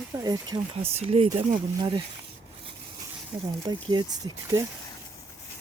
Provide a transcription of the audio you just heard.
Erken fasulyeydi ama bunları herhalde geç dikti.